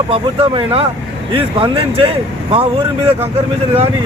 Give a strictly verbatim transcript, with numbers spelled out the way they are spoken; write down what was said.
ప్రభుత్వమైనా ఈ స్పందించి మా ఊరి మీద కంకర మిషన్ కానీ.